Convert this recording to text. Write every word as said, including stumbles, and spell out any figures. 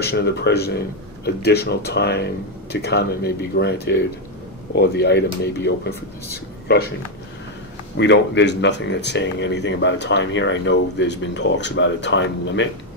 Of the president, additional time to comment may be granted, or the item may be open for discussion. We don't, there's nothing that's saying anything about a time here. I know there's been talks about a time limit.